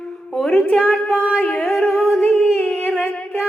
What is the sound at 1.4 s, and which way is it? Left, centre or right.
Music, centre.